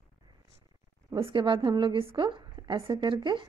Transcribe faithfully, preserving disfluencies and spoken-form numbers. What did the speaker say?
उसके बाद हम लोग इसको ऐसे करके।